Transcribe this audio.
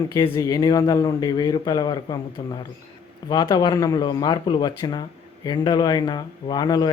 KG 800 నుండి 1000 రూపాయల వరకు అమ్ముతున్నారు. వాతావరణంలో మార్పులు వచ్చినా, ఎండలు అయినా వానలు.